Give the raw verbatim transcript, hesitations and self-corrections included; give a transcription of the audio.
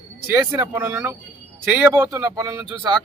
చేసిన పనులను, చేయబోతున్న పనులను చూసి.